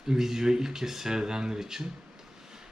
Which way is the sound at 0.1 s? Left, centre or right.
Centre.